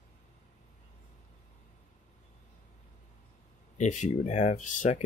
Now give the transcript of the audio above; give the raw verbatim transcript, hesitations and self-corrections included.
If you would have a second.